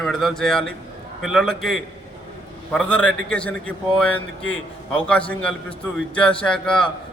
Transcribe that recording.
విడుదల చేయాలి. పిల్లలకి ఫర్దర్ ఎడ్యుకేషన్కి పోయేందుకు అవకాశం కల్పిస్తూ విద్యాశాఖ.